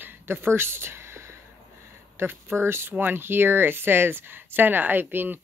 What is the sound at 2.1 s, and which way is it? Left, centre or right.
Speech, right.